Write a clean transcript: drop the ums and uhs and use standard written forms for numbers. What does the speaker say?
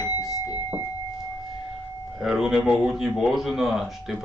Захисти. Перуне могутній Боже наш, ти.